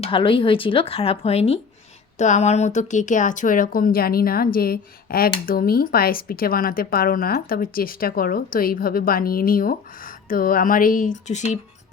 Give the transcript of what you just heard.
ভালোই হয়েছিল, খারাপ হয়নি। তো আমার মতো কে কে আছো এরকম জানি না যে একদমই পায়েস পিঠে বানাতে পারো না, তবে চেষ্টা করো, তো এইভাবে বানিয়ে নিও। তো আমার এই চুষি।